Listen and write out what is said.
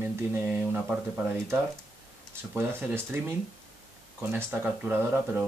Tiene una parte para editar. Se puede hacer streaming con esta capturadora, pero